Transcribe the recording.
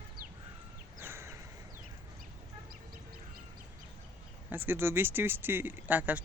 আজকে তো বৃষ্টি বৃষ্টি আকাশ।